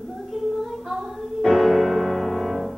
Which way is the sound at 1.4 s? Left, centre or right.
Centre.